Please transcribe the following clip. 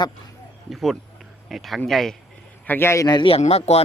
ครับ อยู่พุ้น ไอ้ถังใหญ่ ถังใหญ่นะเลี้ยงมาก่อ